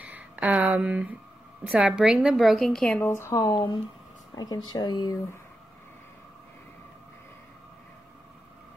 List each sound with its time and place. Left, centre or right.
0.0 s a sound: centre
1.6 s a woman's voice: centre
3.0 s speech: left
4.4 s speech: left